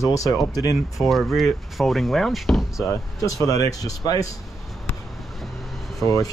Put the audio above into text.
Also opted in for a rear folding lounge, so just for that extra space for if